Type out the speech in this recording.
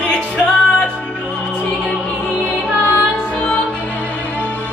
잊혀지고 지금 이 방 속에.